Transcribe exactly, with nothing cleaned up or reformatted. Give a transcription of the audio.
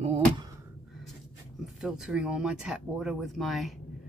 More. I'm filtering all my tap water with my